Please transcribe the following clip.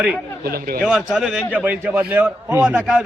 व्यवहार चालू आहे त्यांच्या बैलच्या बदल्यावर. पाहू आता काय.